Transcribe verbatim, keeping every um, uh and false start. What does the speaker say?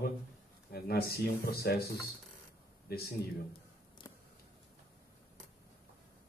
né, nasciam processos desse nível.